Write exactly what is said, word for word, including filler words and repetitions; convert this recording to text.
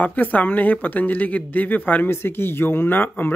आपके सामने है पतंजलि की दिव्य फार्मेसी की यौना अमृत।